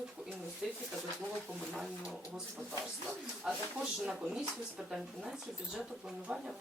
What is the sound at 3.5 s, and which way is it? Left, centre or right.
Speech, centre.